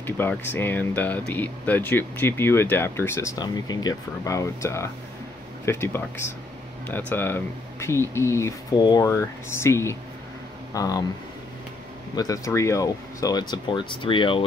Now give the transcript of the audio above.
$50, and the GPU adapter system you can get for about 50 bucks. That's a PE4C with a 3.0, so it supports 3.0.